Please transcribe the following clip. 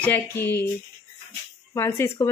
जैकी, मानसी इसको।